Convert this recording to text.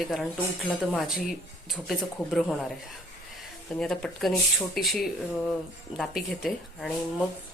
कारण तो उठला तर माझी झोपेचं खोबरं होणार आहे. तर मी आता पटकन एक छोटीशी दापी घेते आणि मग.